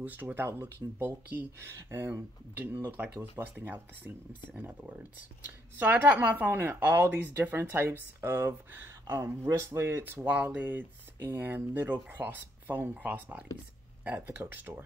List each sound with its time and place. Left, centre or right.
0.0 s speech: right
2.5 s speech: right
9.7 s speech: right
10.2 s speech: right